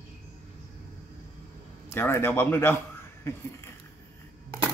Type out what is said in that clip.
Kéo này đeo bấm được đâu.